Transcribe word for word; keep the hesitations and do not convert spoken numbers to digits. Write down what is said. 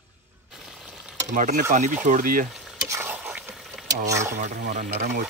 टमाटर ने पानी भी छोड़ दिया है और टमाटर हमारा नरम हो।